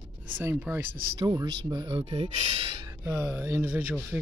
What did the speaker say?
The same price as stores, but okay. Individual figure.